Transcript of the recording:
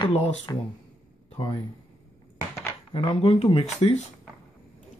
The last one, thyme. And I'm going to mix these.